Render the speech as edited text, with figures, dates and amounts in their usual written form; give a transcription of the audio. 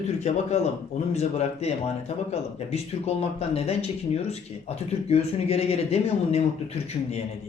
Atatürk'e bakalım. Onun bize bıraktığı emanete bakalım. Ya biz Türk olmaktan neden çekiniyoruz ki? Atatürk göğsünü gere gere demiyor mu ne mutlu Türk'üm diyene diye?